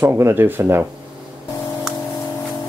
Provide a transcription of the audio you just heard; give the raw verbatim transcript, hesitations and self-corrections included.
What I'm gonna do for now.